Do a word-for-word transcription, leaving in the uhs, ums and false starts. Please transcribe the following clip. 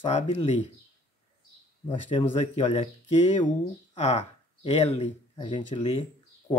Sabe ler. Nós temos aqui, olha, Q U A L, a gente lê.